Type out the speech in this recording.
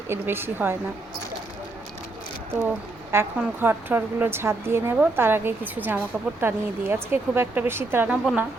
এর বেশি হয় না। তো এখন ঘর ঠরগুলো ঝাড় দিয়ে নেব, তার আগে কিছু জামা কাপড় টানিয়ে দিই। আজকে খুব একটা বেশি টানাবো না।